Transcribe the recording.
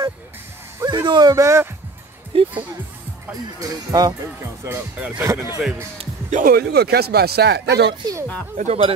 What you doing, man? How you used to hit the bank account set up? I gotta check it in the savings. Yo, you gonna catch my shot. That's your about.